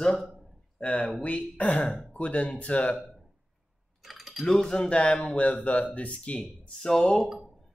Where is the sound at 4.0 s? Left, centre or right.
Centre.